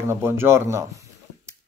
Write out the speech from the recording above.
Buongiorno.